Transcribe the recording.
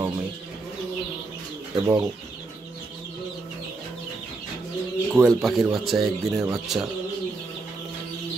এবং কোয়েল পাখির বাচ্চা, একদিনের বাচ্চা।